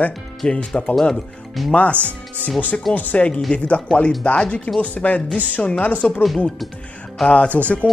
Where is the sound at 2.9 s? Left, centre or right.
Left.